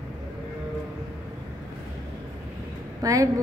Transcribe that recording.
Bye.